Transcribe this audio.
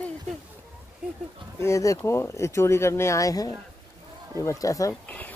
ये देखो, ये चोरी करने आए हैं ये बच्चा सब।